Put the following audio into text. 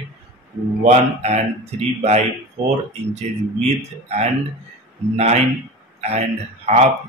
1 3/4 inches width and 9.5.